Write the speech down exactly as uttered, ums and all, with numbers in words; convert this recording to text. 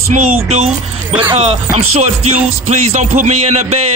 Smooth dude, but uh, I'm short fused. Please don't put me in a bed.